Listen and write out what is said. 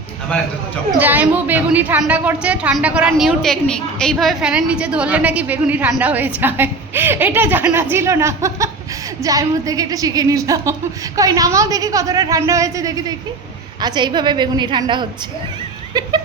আবার একটা চকলেট। জাইমু বেগুনি ঠান্ডা করছে, ঠান্ডা করার নিউ টেকনিক। এইভাবে ফ্যানের নিচে ধরলে নাকি বেগুনি ঠান্ডা হয়ে যায়, এটা জানা ছিল না। জাইমুর দেখে এটা শিখে নিলাম। কই নামাও দেখি কতটা ঠান্ডা হয়েছে, দেখি দেখি। আচ্ছা, এইভাবে বেগুনি ঠান্ডা হচ্ছে।